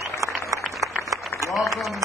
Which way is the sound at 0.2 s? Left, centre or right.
Right.